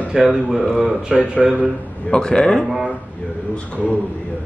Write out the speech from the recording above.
Cali with Trey Trailer. Yeah. Okay. Yeah, it was cool. Yeah.